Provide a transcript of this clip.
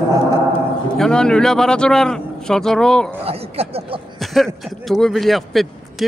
Онон үлэ бара турар, сотору тугу билиэхпит.